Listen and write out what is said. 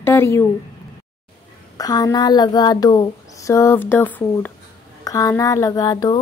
You. खाना लगा दो। Serve the food. खाना लगा दो।